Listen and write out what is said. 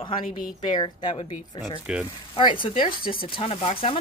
Honeybee, bear. That would be for sure. That's good. All right, so there's just a ton of boxes. I'm